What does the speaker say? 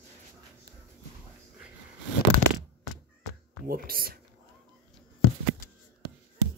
Whoops.